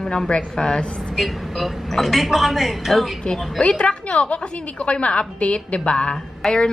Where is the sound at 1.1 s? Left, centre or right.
Centre.